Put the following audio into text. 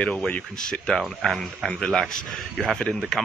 Where you can sit down and relax. You have it in the